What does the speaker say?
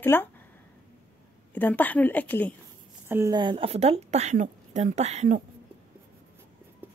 إذا طحن الأكل الأفضل طحنه. إذا طحن.